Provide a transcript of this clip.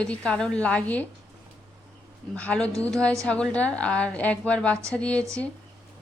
যদি কারোর লাগে, ভালো দুধ হয় ছাগলটার, আর একবার বাচ্চা দিয়েছে।